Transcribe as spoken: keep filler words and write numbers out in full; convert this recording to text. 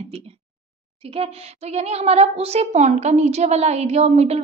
रहती है, ठीक है। तो यानी हमारा उसी पॉन्ड का नीचे वाला एरिया और मिडल।